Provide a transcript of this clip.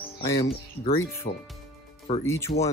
I am grateful for each one.